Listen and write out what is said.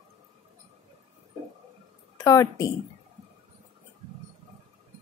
13.